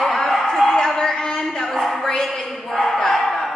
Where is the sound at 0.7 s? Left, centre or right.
Centre.